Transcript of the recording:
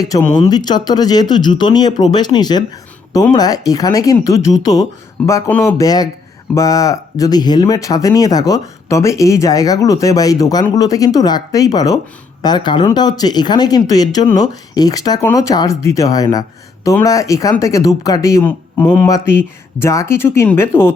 দেখছো মন্দির চত্বরে যেহেতু জুতো নিয়ে প্রবেশ নিষেধ, তোমরা এখানে কিন্তু জুতো বা কোনো ব্যাগ বা যদি হেলমেট সাথে নিয়ে থাকো তবে এই জায়গাগুলোতে বা এই দোকানগুলোতে কিন্তু রাখতেই পারো। তার কারণটা হচ্ছে এখানে কিন্তু এর জন্য এক্সট্রা কোনো চার্জ দিতে হয় না। তোমরা এখান থেকে ধূপকাঠি, মোমবাতি যা কিছু কিনবে তো।